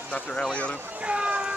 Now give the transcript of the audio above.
Dr. Alioto.